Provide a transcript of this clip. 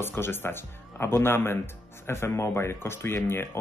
Skorzystać. Abonament w FM Mobile kosztuje mnie